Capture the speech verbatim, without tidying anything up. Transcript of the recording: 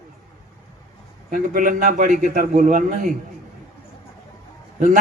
કારણ કે પેલા ના પાડી કે તાર બોલવાનું નહીં.